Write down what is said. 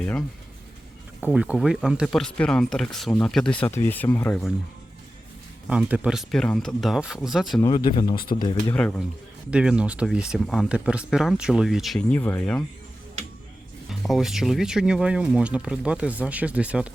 Кульковий антиперспірант Rexona 58 гривень. Антиперспірант DAF за ціною 99 гривень. 98 антиперспірант чоловічий Нівея. А ось чоловічу Нівею можна придбати за 60.